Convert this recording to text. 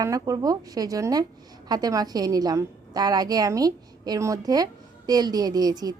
রান্না করব সেই জন্যে হাতে মাখিয়ে নিলাম। তার আগে আমি এর মধ্যে তেল দিয়ে দিয়েছি।